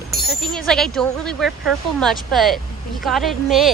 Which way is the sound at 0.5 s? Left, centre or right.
Centre.